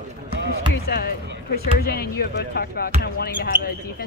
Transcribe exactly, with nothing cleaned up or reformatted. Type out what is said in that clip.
I'm just curious, uh, Coach Turgeon and you have both talked about kind of wanting to have a defense.